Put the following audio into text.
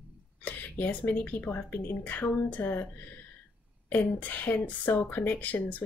Yes, many people have been encounter intense soul connections.